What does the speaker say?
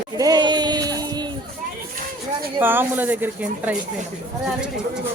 పాముల దగ్గరికి ఎంటర్ అయిపోయినాం.